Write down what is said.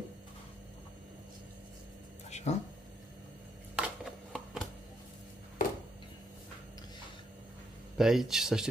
Așa. Pe aici, să știți.